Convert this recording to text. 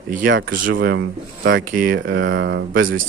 Як живим, так і безвісті.